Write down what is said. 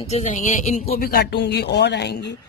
आई हैं, इनको भी काटूंगी और आएंगी।